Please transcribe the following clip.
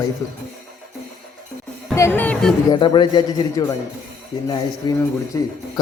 Wife. ഇത് കേട്ടപ്പോഴേ ചേച്ചി ചിരിച്ചു തുടങ്ങി. പിന്നെ ഐസ്ക്രീമും കുടിച്ച്.